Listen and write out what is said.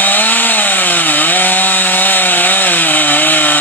(no speech)